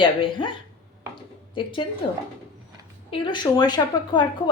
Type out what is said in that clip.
যাবে। হ্যাঁ, দেখছেন তো, এগুলো সময় সাপেক্ষ আর খুব।